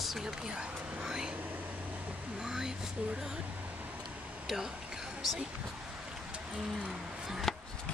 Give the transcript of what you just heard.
Yep, yeah. MyFlorida.com. See?